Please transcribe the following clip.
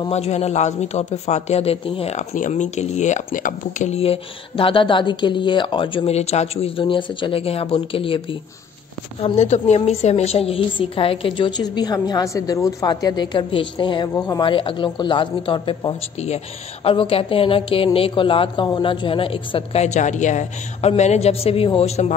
मम्मा जो है ना लाज़मी तौर पे फातिहा देती हैं अपनी अम्मी के लिए, अपने अब्बू के लिए, दादा दादी के लिए, और जो मेरे चाचू इस दुनिया से चले गए हैं अब उनके लिए भी। हमने तो अपनी अम्मी से हमेशा यही सीखा है कि जो चीज़ भी हम यहाँ से दरूद फातिहा देकर भेजते हैं वो हमारे अगलों को लाज़मी तौर पे पहुँचती है। और वो कहते हैं ना कि नेक औलाद का होना जो है ना एक सदका जारिया है। और मैंने जब से भी होश संभाला।